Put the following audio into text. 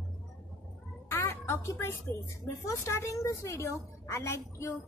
And occupy space. Before starting this video, I'd like you